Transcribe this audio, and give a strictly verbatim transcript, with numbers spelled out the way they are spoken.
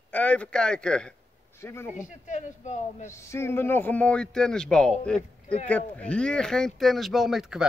Even kijken. Zien we nog een tennisbal met Zien we nog een mooie tennisbal? Ik, ik heb hier geen tennisbal met kwijl.